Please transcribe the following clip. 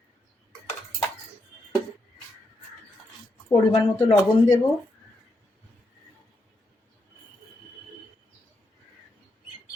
পরিমাণ মতো লবণ দেব।